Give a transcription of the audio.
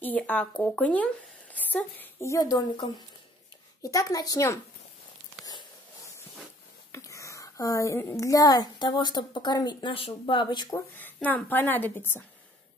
И о коконе с ее домиком. Итак, начнем. Для того, чтобы покормить нашу бабочку, нам понадобится.